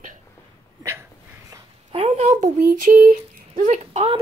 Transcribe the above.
I don't know, Luigi. There's like